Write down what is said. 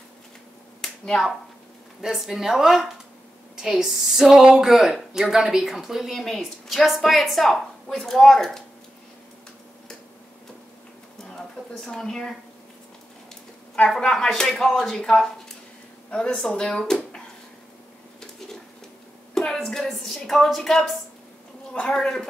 Now, this vanilla tastes so good. You're going to be completely amazed just by itself with water. I'm going to put this on here. I forgot my Shakeology cup. Oh, this will do. Not as good as the Shakeology cups. A little harder to put.